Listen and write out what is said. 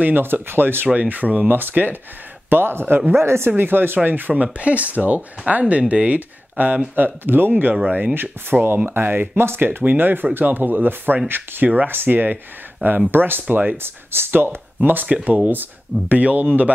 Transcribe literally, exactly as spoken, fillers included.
Not at close range from a musket, but at relatively close range from a pistol, and indeed um, at longer range from a musket. We know, for example, that the French cuirassier um, breastplates stop musket balls beyond about